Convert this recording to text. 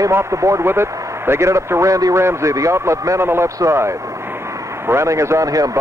Came off the board with it. They get it up to Randy Ramsey, the outlet man on the left side. Branning is on him.